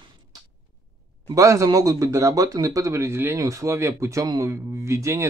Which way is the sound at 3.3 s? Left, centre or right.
Right.